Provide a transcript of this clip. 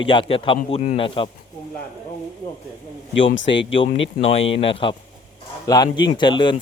อยากจะทำบุญนะครับ โยมเสกโยมนิดหน่อยนะครับ ร้านยิ่งเจริญ